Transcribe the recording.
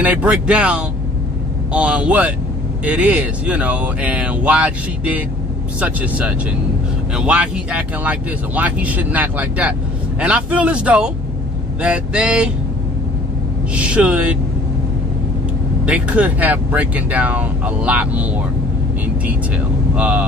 And they break down on what it is, you know, and why she did such and such, and why he acting like this, and why he shouldn't act like that. And I feel as though that they could have breaking down a lot more in detail.